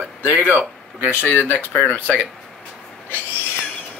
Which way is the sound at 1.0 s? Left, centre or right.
Left.